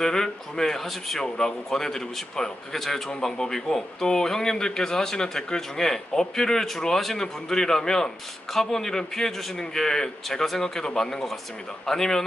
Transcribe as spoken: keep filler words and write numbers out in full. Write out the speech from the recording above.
를 구매하십시오 라고 권해드리고 싶어요. 그게 제일 좋은 방법이고, 또 형님들께서 하시는 댓글 중에 어필을 주로 하시는 분들이라면 카본휠은 피해주시는 게 제가 생각해도 맞는 것 같습니다. 아니면